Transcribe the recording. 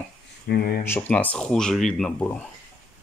Чтоб нас хуже видно было.